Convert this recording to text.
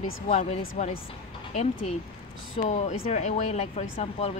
This one, where this one is empty. So is there a way, like for example,